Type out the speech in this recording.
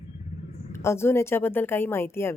अजून याच्याबद्दल काही माहिती हवी.